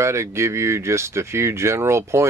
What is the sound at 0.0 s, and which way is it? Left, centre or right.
Speech, right.